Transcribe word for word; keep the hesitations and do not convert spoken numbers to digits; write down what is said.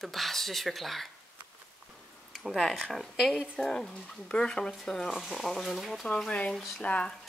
De basis is weer klaar. Wij gaan eten. Een burger met uh, alles en nog wat eroverheen. Sla.